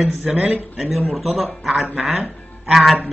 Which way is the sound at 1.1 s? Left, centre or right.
Centre.